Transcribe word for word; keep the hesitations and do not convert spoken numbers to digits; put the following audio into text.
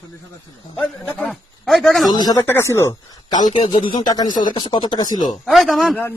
চল্লিশ হাজার টাকা ছিল। কালকে যে দুজন টাকা নিছে ওদের কাছে কত টাকা ছিল? এই দামান।